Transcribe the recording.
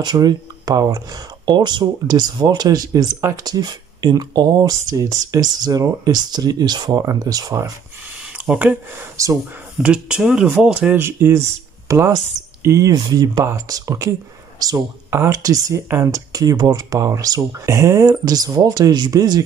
Battery power. Also, this voltage is active in all states S0, S3, S4 and S5. Okay, so the third voltage is plus EVBAT. Okay, so RTC and keyboard power. So here this voltage basically